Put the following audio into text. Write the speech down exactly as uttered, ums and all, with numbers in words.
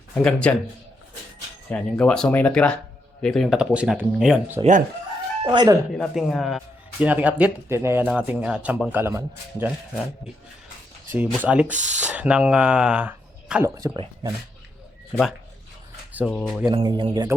Hanggang dyan. Yan, yung gawa. So may natira. Ito yung tatapusin natin ngayon. So yan. Mga idol, yun ating, uh, yun ating update. Yan ang ating uh, tsambang kaalaman. Diyan, yan. Si Boss Alex ng uh, Halo, siyempre. Yan. Diba? So, yan ang yung ginagawa.